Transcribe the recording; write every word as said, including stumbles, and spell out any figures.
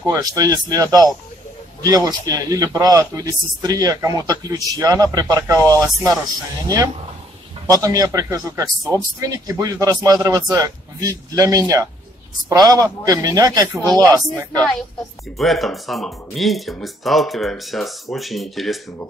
Такое, что если я дал девушке или брату, или сестре кому-то ключи, она припарковалась с нарушением, потом я прихожу как собственник, и будет рассматриваться вид для меня справа, меня как Я ж не власника. Знаю, хто И в этом самом моменте мы сталкиваемся с очень интересным вопросом.